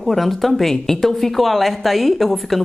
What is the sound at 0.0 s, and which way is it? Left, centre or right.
Speech, centre.